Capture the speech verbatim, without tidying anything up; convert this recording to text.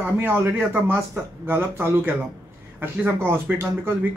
आमी ऑलरेडी आतां मास्क घालप चालू केलां, एटलिस्ट आमकां हॉस्पिटलान, because we.